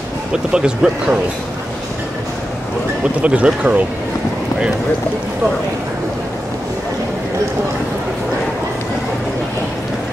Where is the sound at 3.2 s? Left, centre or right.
Centre.